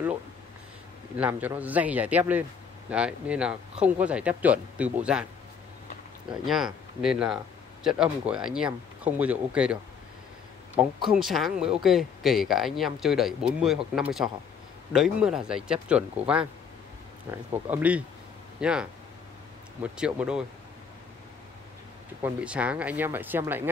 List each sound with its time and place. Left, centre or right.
1.1 s speech: centre
6.4 s speech: centre
11.1 s speech: centre
22.2 s speech: centre